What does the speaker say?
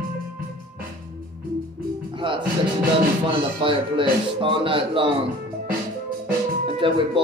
Hot, sexy love in front of the fireplace all night long. Until we both.